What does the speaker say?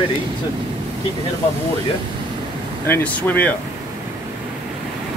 Ready to keep your head above water, yeah? And then you swim out.